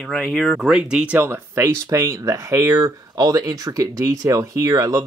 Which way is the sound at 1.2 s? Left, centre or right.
Right.